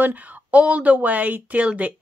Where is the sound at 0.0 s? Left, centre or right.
Right.